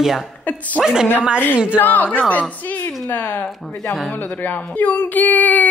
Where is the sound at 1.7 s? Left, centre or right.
Left.